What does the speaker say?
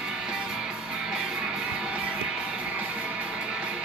(no speech)